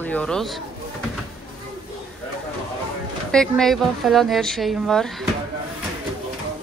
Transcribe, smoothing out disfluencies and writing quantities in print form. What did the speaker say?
Alıyoruz. Pek meyve falan her şeyim var.